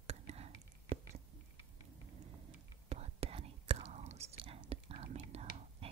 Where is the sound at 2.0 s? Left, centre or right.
Right.